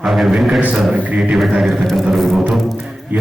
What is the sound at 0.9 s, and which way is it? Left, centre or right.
Music, right.